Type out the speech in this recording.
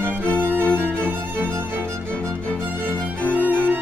(no speech)